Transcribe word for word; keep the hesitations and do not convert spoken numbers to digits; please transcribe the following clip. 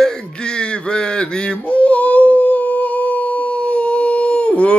Give anymore.